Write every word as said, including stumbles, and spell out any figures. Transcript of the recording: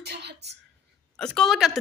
Let's go look at the.